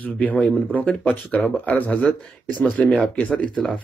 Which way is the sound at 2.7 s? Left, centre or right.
Left.